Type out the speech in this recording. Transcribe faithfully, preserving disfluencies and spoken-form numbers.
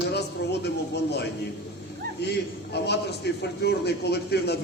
Раз проводимо в онлайні. І аматорський фольклорний колектив.